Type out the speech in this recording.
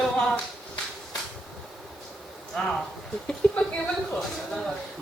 อ้าว เมื่อกี้มันเขินนะ